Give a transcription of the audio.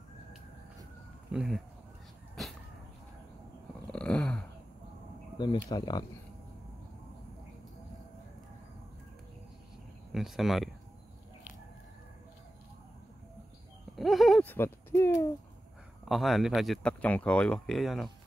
នេះមានសាច់អត់នេះស្មៅស្វិតទៀតអស់ហើយ។ អានេះប្រហែលជាទឹកចុងក្រោយរបស់គេយ៉ាងនោះ។